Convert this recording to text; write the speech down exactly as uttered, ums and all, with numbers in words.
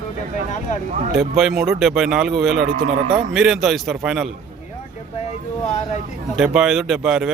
డెబ్బై నాలుగు అడుగుతున్నారు. డెబ్బై మూడు డెబ్బై నాలుగు వేలు అడుగుతున్నారట. మీరెంత ఇస్తారు ఫైనల్? డెబ్బై ఐదు ఆరు అయితే. డెబ్బై ఐదు డెబ్బై ఆరు.